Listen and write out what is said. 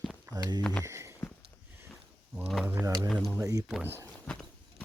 Ay marami-rami namang naipon.